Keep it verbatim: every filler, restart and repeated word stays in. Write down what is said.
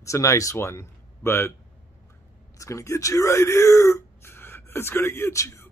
It's a nice one, but it's gonna get you right here. It's gonna get you.